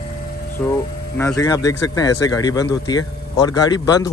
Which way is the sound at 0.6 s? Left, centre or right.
Centre.